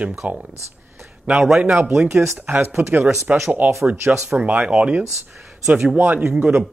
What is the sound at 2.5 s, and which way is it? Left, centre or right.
Speech, right.